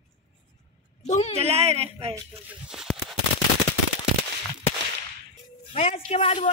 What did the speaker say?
जलाए रे भैया। इसके बाद।